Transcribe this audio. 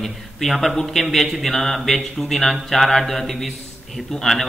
तो यहाँ पर boot camp batch 2 दिनांक 4/8/2023 हेतु आने।